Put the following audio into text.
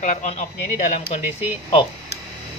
Saklar on off-nya ini dalam kondisi off.